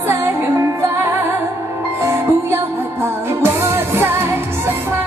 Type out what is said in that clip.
在远方，不要害怕，我在身旁。